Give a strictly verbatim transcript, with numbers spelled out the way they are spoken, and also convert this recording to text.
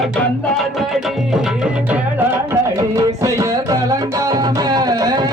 வந்தாரடி வேளாணடி. செய்ய கலங்காம.